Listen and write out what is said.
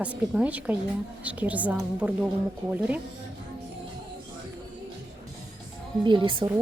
Спідничка є шкірзам в бордовому кольорі. Білі сорочки.